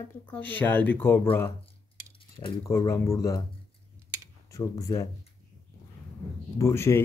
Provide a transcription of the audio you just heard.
Shelby Cobra. Shelby Cobra'm burada. Çok güzel. Bu şey.